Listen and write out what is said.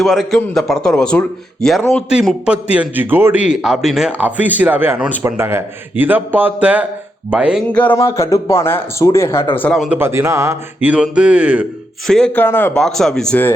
இது வரைக்கும் இந்த படத்தோட வசூல் 235 கோடி அப்படின்னு அஃபீஷியலாகவே அனௌன்ஸ் பண்ணிட்டாங்க. இதை பார்த்த பயங்கரமாக கடுப்பான சூர்யா ஹேட்டர்ஸ் எல்லாம் வந்து பார்த்தீங்கன்னா இது வந்து ஃபேக்கான பாக்ஸ் ஆஃபீஸு.